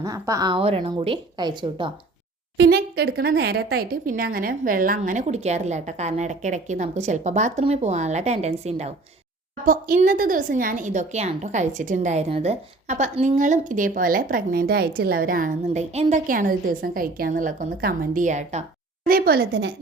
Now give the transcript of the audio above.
അപ്പോൾ ആ ഒരെണ്ണം കൂടി കഴിച്ചു കേട്ടോ. പിന്നെ എടുക്കണ നേരത്തായിട്ട് പിന്നെ അങ്ങനെ വെള്ളം അങ്ങനെ കുടിക്കാറില്ല കേട്ടോ. കാരണം ഇടയ്ക്കിടയ്ക്ക് നമുക്ക് ചിലപ്പോൾ ബാത്റൂമിൽ പോകാനുള്ള ടെൻഡൻസി ഉണ്ടാവും. അപ്പോൾ ഇന്നത്തെ ദിവസം ഞാൻ ഇതൊക്കെയാണ് കേട്ടോ കഴിച്ചിട്ടുണ്ടായിരുന്നത്. അപ്പോൾ നിങ്ങളും ഇതേപോലെ പ്രഗ്നൻ്റ് ആയിട്ടുള്ളവരാണെന്നുണ്ടെങ്കിൽ എന്തൊക്കെയാണ് ഒരു ദിവസം കഴിക്കുക എന്നുള്ളതൊക്കെ ഒന്ന് കമൻറ്റ് ചെയ്യുക കേട്ടോ. അതേപോലെ തന്നെ.